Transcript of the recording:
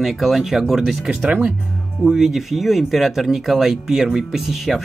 Каланча – гордость Костромы. Увидев ее, император Николай I, посещавший